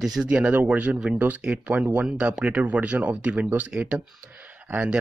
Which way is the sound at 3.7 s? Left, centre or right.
Right.